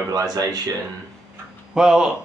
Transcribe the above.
Mobilisation? Well,